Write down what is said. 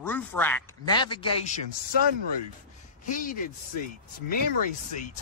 Roof rack, navigation, sunroof, heated seats, memory seats.